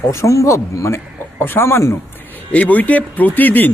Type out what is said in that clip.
অসম্ভব, মানে অসামান্য। এই বইতে প্রতিদিন।